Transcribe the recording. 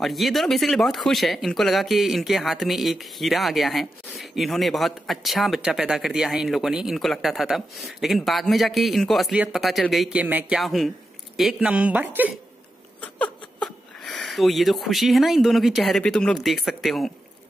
और ये दोनों बेसिकली बहुत खुश है, इनको लगा कि इनके हाथ में एक हीरा आ गया है, इन्होंने बहुत अच्छा बच्चा पैदा कर दिया है इन लोगों ने, इनको लगता था तब। लेकिन बाद में जाके इनको असलियत पता चल गई कि मैं क्या हूँ, एक नंबर की। तो ये जो खुशी है ना इन दोनों के चेहरे पे तुम लोग देख सकते हो।